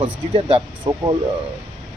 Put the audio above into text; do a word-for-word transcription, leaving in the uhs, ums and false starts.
Constituted that so-called uh,